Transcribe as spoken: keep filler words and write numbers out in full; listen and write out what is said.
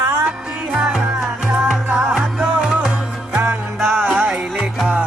কান্দাইলে।